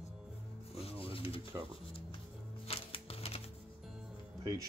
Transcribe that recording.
Well, that'd be the cover. Page